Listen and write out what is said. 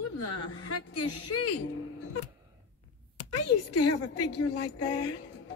Who the heck is she? I used to have a figure like that.